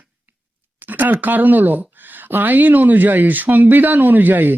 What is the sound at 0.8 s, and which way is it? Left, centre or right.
A woman's voice, right.